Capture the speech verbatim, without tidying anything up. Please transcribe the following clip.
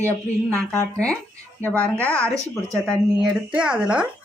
எப்படின்னு நான் காட்டுறேன். இங்கே பாருங்கள், அரிசி பிடிச்ச தண்ணி எடுத்து அதில்.